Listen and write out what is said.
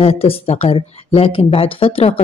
تستقر، لكن بعد فترة.